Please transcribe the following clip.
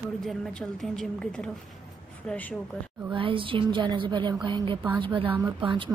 थोड़ी देर में चलते हैं जिम की तरफ फ्रेश होकर। तो गाइस जिम जाने से पहले हम खाएंगे 5 बादाम और 5।